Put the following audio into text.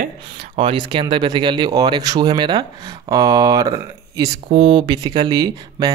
और इसके अंदर बेसिकली और एक शू है मेरा, और इसको बेसिकली मैं।